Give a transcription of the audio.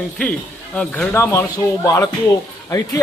અહીંથી ઘરડા માણસો, બાળકો અહીંથી.